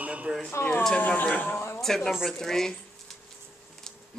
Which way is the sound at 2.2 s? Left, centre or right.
Centre.